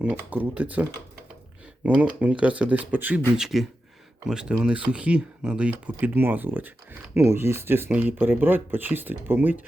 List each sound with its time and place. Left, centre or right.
0.3 s speech: right
3.3 s speech: centre; by 5.7 s right
5.8 s speech: right
7.2 s speech: right